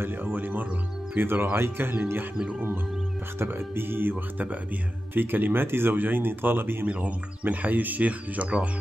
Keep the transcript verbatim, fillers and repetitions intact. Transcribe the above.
لأول مرة في ذراعي كهل يحمل أمه، فاختبأت به واختبأ بها. في كلمات زوجين طال بهم العمر من حي الشيخ جراح.